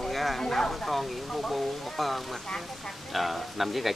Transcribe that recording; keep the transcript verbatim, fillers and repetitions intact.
Ra nào có con gì bu bu một mặt. Ờ, nằm dưới.